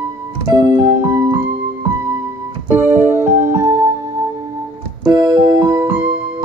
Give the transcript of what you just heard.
(no speech)